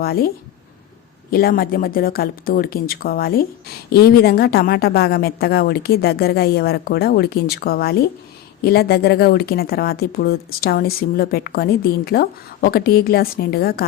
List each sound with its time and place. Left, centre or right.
0.0 s a woman's voice: left
1.3 s a woman's voice: left